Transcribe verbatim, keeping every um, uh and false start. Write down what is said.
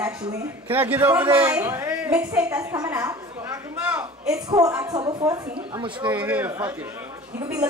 Actually. Can I get over there? My mixtape that's coming out. Knock 'em out. It's called October fourteenth. I'm gonna stay here. Fuck it. You can be looking.